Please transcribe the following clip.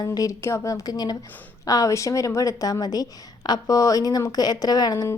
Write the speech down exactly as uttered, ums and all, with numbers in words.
ഇരിക്കും. അപ്പോൾ നമുക്കിങ്ങനെ ആവശ്യം വരുമ്പോൾ എടുത്താൽ മതി. അപ്പോൾ ഇനി നമുക്ക് എത്ര വേണമെന്ന്.